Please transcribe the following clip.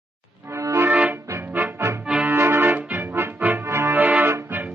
(no speech)